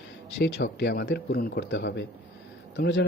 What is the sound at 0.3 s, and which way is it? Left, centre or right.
A man's voice, left.